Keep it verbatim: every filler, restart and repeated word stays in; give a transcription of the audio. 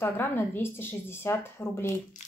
Грамм на двести шестьдесят рублей.